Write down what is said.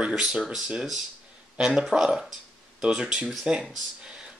Your services and the product. Those are two things.